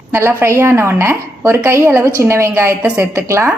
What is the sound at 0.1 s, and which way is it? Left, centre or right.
A woman's voice, right.